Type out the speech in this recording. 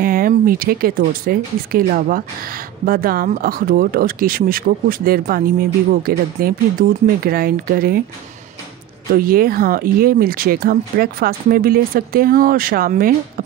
हैं मीठे के तौर से। इसके अलावा बादाम, अखरोट और किशमिश को कुछ देर पानी में भिगो के रख दें, फिर दूध में ग्राइंड करें। तो ये मिल्क शेक हम ब्रेकफास्ट में भी ले सकते हैं और शाम में।